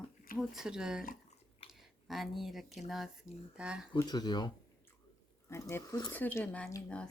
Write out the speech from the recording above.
후추를 많이 이렇게 넣었습니다. 후추지요? 네, 부추를 많이 넣었습니다.